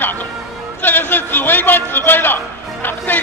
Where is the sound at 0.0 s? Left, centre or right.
Left.